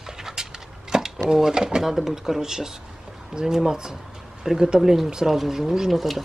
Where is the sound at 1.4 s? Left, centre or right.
Centre.